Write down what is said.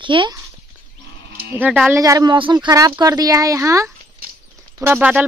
देखिए इधर डालने जा रहे, मौसम खराब कर दिया है यहाँ, पूरा बादल।